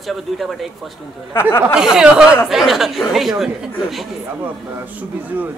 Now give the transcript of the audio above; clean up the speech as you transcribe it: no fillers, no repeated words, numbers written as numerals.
अब दुईटाबाट एक फर्स्ट हुन्थ्यो होला। ओके, अब सुबिजु।